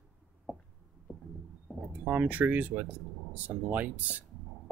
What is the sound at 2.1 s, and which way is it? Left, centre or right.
Speech, right.